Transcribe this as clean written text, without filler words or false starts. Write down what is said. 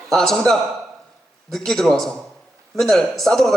아, 정답. 늦게 들어와서 맨날 싸돌아다.